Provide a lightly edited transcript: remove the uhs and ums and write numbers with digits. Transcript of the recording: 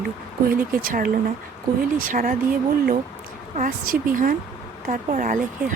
কুহেলিকে ছাড়ল না। কুহেলি সাড়া দিয়ে বলল, আসছি বিহান। তারপর আলেখের।